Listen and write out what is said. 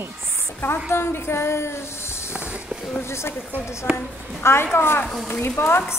Got them because it was just like a cool design. I got Reeboks.